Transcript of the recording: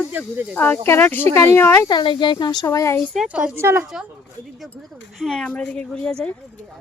Carrot শিকারি হয়, তাহলে গিয়ে এখানে সবাই আইছে। তো চলো, হ্যাঁ, আমরা এদিকে ঘুরিয়ে যাই।